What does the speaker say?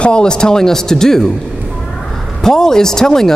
Paul is telling us to do. Paul is telling